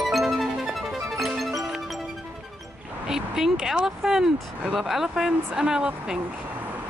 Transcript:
A pink elephant! I love elephants and I love pink.